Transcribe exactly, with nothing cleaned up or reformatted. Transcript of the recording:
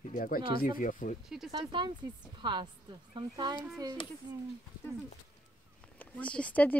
They are quite choosy with your food. She just Sometimes it's fast. Sometimes it's She just doesn't. It's just steady.